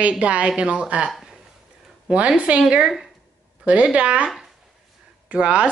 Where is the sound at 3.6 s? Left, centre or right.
Right.